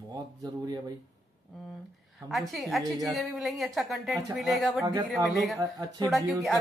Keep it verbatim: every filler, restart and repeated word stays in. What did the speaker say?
बहुत जरूरी है भाई। अच्छी अच्छी चीजें भी मिलेंगी, अच्छा कंटेंट अच्छा, मिलेगा, बट धीरे मिलेगा अच्छे थोड़ा, क्योंकि।